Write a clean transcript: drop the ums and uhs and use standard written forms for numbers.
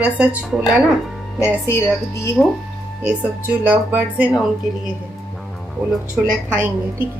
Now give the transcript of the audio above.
थोड़ा सा छोला ना मैं ऐसे ही रख दी हूँ, ये सब जो लव बर्ड्स है ना उनके लिए है, वो लोग छोले खाएंगे, ठीक है।